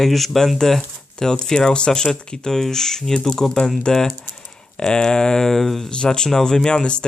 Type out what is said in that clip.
Jak już będę te otwierał saszetki, to już niedługo będę zaczynał wymiany z